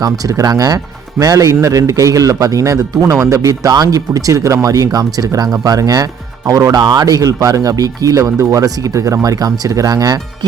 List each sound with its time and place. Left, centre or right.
0.0 s speech: right
1.2 s a man's voice: right